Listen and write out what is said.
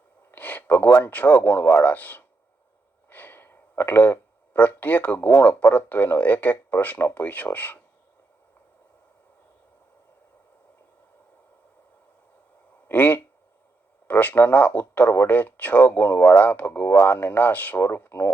ભગવાન છ ગુણવાળા છે, એટલે પ્રત્યેક ગુણ પરત્વેનો એક એક પ્રશ્ન પૂછ્યો છે. એ પ્રશ્નના ઉત્તર વડે છ ગુણવાળા ભગવાનના સ્વરૂપનું.